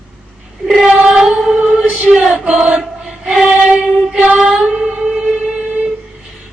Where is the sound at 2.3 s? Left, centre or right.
Right.